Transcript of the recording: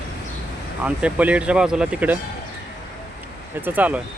आणि ते पलीकडच्या बाजूला तिकडं ह्याचं चालू आहे.